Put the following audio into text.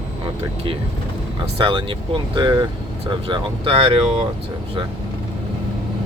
Отакі населені пункти. Це вже Онтаріо, це вже.